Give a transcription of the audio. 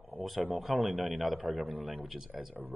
Also more commonly known in other programming languages as